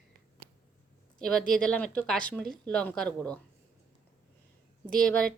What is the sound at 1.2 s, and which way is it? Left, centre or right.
A woman's voice, centre.